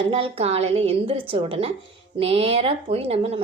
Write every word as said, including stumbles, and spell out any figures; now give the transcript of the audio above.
மறுநாள் காலையில் எந்திரிச்ச உடனே நேராக போய் நம்ம நம்ம.